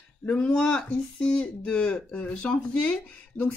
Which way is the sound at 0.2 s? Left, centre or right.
Left.